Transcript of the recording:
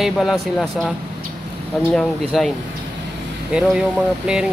Iba lang sila sa kanyang design. Pero yung mga flaring.